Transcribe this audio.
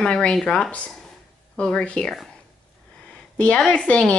My raindrops over here. The other thing